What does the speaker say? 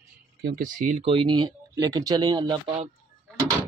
क्योंकि सील कोई नहीं है। लेकिन चलें, अल्लाह पाक।